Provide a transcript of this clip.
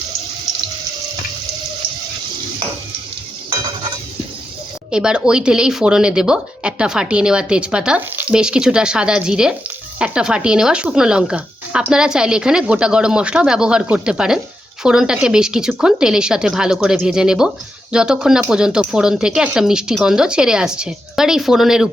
এবার ওই তেলেই ফোড়নে দেব একটা ফাটিয়ে নেওয়া তেজপাতা, বেশ কিছুটা সাদা জিরে, একটা ফাটিয়ে নেওয়া শুকনো লঙ্কা। আপনারা চাইলে এখানে গোটা গরম মশলাও ব্যবহার করতে পারেন। ফোড়নটাকে বেশ কিছুক্ষণ তেলের সাথে ভালো করে ভেজে নেব, যতক্ষণ না পর্যন্ত ফোড়ন থেকে একটা মিষ্টি গন্ধ ছেড়ে আসছে। এবার এই ফোড়নের